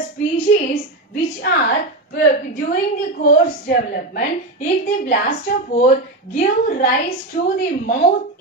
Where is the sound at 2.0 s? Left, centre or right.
Left.